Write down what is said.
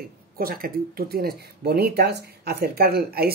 cosas que tú tienes bonitas, acercar a